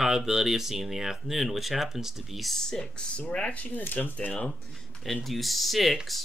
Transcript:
Probability of seeing in the afternoon, which happens to be 6. So we're actually going to jump down and do 6.